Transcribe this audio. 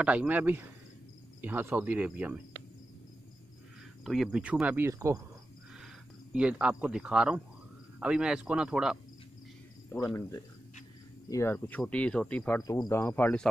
Time है अभी यहाँ सऊदी अरेबिया में। तो ये बिच्छू मैं अभी इसको ये आपको दिखा रहा हूँ। अभी मैं इसको ना थोड़ा पूरा मिनट ये यार कुछ छोटी छोटी फड़ तू डांग फाड़ ली।